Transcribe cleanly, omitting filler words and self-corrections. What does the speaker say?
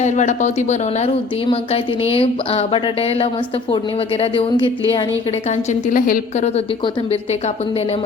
वडापाव ती बनवणार होती. मग काय, तिने बटाट्याला मस्त फोडणी वगैरे देऊन घेतली आणि इकडे कांचन तिला हेल्प करत होती कोथिंबीर ते कापून देण्यामध्ये.